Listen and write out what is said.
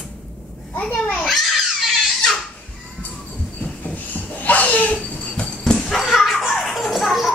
Other way.